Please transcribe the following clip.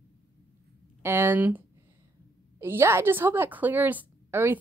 And yeah, I just hope that clears everything.